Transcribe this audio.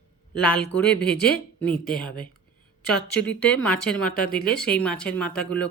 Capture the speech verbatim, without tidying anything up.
লাল করে ভেজে নিতে হবে। চচ্চড়িতে মাছের মাথা দিলে সেই মাছের মাথাগুলো।